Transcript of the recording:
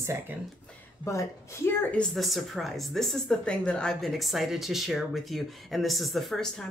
Second. But here is the surprise. This is the thing that I've been excited to share with you, and this is the first time.